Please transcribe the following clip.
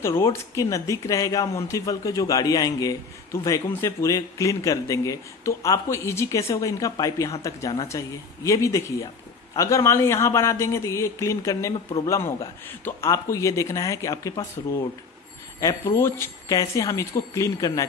तो रोड्स के नज़दीक रहेगा, म्युनिसिपल के जो गाड़ी आएंगे तो वैक्यूम से पूरे क्लीन कर देंगे, तो आपको इजी कैसे होगा, इनका पाइप यहाँ तक जाना चाहिए। ये भी देखिए आपको, अगर मान लीजिए यहाँ बना देंगे तो ये क्लीन करने में प्रॉब्लम होगा। तो आपको ये देखना है कि आपके पास रोड अप्रोच कैसे हम इसको क्लीन करना।